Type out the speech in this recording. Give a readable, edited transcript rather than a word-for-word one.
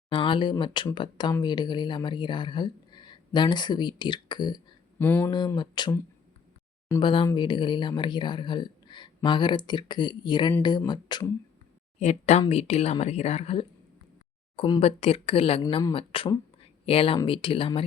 4 மற்றும் 10ஆம் வீடுகளில் அமர்கிறார்கள். தனுசு வீட்டிற்கு 3 மற்றும் 9ஆம் வீடுகளில் அமர்கிறார்கள். மகரத்திற்கு 2 மற்றும் 8ஆம் வீட்டில் அமர்கிறார்கள். கும்பத்திற்கு லக்னம் மற்றும் 7ஆம் வீட்டில்.